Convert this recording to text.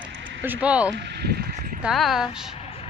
Where's your ball? Dash.